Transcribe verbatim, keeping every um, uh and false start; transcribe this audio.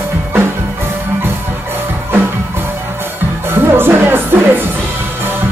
Мне уже не встретить.